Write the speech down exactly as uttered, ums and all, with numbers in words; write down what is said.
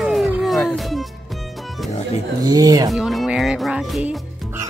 All right, Rocky. Yeah. You wanna wear it, Rocky?